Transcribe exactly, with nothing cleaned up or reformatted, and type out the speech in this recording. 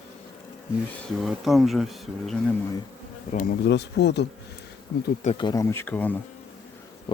І все, а там вже все, вже немає рамок з розплодом. Ну, тут така рамочка, вона.